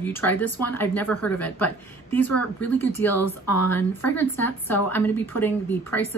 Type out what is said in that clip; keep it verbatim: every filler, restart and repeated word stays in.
You tried this one? I've never heard of it, but these were really good deals on FragranceNet, so I'm gonna be putting the prices.